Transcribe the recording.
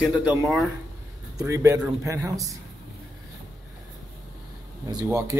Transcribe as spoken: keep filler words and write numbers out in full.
Hacienda Del Mar, three bedroom penthouse. As you walk in.